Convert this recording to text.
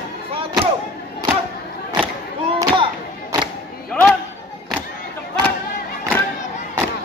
Satu, dua, jalan, cepat.